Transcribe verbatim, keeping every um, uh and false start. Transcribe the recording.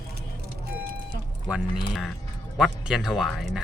วันนี้วัดเทียนถวายนะ